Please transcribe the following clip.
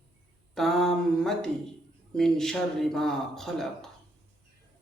তাম্মাতি মিন শাররি মা খলাক।